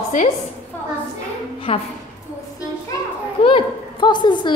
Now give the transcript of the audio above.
Foxes have good. Foxes.